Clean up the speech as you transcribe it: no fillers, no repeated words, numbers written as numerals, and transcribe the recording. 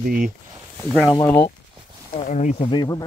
The ground level underneath the vapor.